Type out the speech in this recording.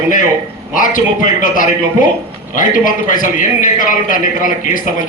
ఉన్నాయో మార్చి 31వ తారీఖు లోపు రైతు బంధు పైసలు ఎన్ని ఎకరాలు ఉంటే అన్ని ఎకరాలకు వేస్తామని.